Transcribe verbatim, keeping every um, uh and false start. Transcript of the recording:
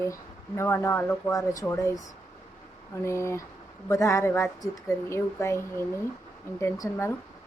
નવા નવા લોકો હારે જોડાઈશ અને બધા હારે વાતચીત કરી, એવું કાંઈ હે નહીં ઇન્ટેન્શન મારું.